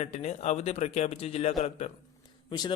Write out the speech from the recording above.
8-ന് അവധി പ്രഖ്യാപിച്ച് ജില്ലാ കളക്ടർ. വിശദ.